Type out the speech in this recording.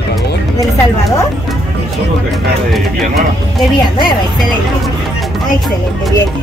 ¿De El Salvador? Nosotros de acá de Villanueva. De Villanueva, excelente. Ah, excelente, bien.